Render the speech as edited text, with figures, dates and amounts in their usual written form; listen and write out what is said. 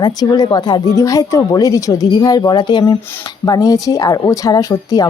বানাচ্ছি বলে কথা। আর দিদিভাই তো বলে দিচ্ছ, দিদিভাইয়ের বলাতেই আমি বানিয়েছি। আর ও ছাড়া সত্যি।